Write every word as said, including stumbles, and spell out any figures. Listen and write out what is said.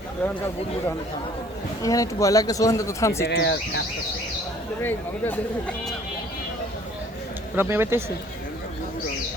এখানকার বুটবুট। এখানে একটু ভয় লাগতেছে, ওখান থেকে তো থামছে একটু। রবি বেতেছে।